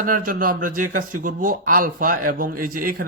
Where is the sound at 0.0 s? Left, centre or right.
Right.